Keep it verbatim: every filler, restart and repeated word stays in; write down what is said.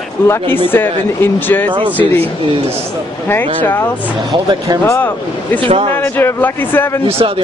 Lucky Seven in Jersey City. Charles Is, is Hey, Charles. Hold that camera. Oh, this is the manager of Lucky Seven. You saw the